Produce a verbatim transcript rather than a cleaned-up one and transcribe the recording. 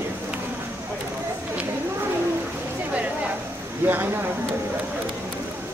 Yeah, I know, everybody does.